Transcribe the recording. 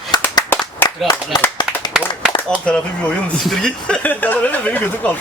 Bravo bravo. Alt tarafı bir oyun siktir git. Bu kadar öyle benim gözüm kaldı.